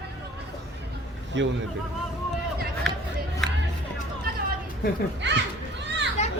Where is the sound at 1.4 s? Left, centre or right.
Right.